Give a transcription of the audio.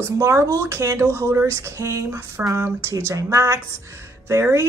Those marble candle holders came from TJMaxx. Very